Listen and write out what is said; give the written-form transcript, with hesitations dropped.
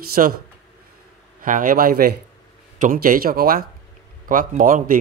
Sơ hàng eBay về chuẩn chỉ cho các bác. Các bác bỏ đồng tiền.